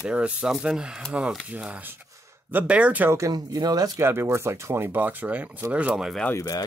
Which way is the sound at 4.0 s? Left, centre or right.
Right.